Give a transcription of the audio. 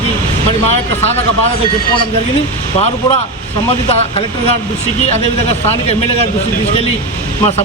మరి మా యొక్క సాధక బాధకులు చెప్పుకోవడం జరిగింది. వారు కూడా సంబంధిత కలెక్టర్ గారి దృష్టికి, అదేవిధంగా స్థానిక ఎమ్మెల్యే గారి దృష్టికి తీసుకెళ్లి మా.